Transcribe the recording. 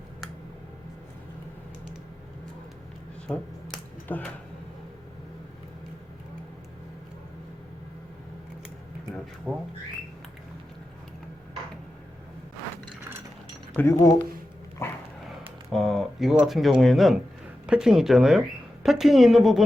그래서 일단 돌려주고, 그리고 이거 같은 경우에는 패킹 있잖아요. 패킹이 있는 부분.